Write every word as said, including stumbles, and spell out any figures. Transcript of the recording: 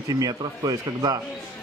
Сантиметров, то есть когда